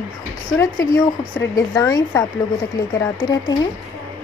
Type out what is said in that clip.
खूबसूरत वीडियो, खूबसूरत डिज़ाइंस आप लोगों तक लेकर आते रहते हैं।